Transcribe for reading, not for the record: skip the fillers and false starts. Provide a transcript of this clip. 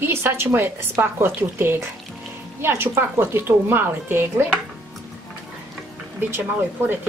I sad ćemo je spakovati u tegle. Ja ću pakovati to u male tegle. Biće malo i pored.